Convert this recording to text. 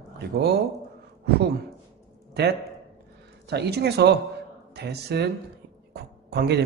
그리고 whom, that. 자, 이 중에서 that은 관계대.